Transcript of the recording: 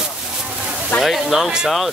Right, nangsa.